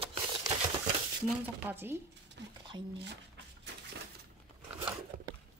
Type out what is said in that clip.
주문서까지 이렇게 다 있네요.